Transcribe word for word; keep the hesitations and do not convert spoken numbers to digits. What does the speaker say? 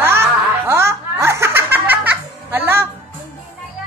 Ah? Oh? Hala.